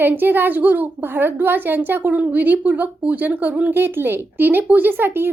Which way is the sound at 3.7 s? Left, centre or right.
Right.